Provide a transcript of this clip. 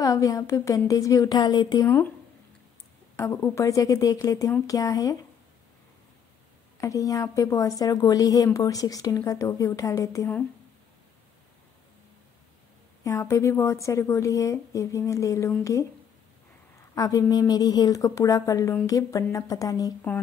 अब यहाँ पे बैंडेज भी उठा लेती हूँ। अब ऊपर जाके देख लेती हूँ क्या है। अरे यहाँ पे बहुत सारा गोली है M416 का, तो भी उठा लेती हूँ। यहाँ पे भी बहुत सारी गोली है, ये भी मैं ले लूँगी। अभी मैं मेरी हेल्थ को पूरा कर लूँगी, वरना पता नहीं कौन।